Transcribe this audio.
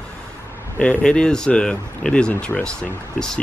It is interesting to see.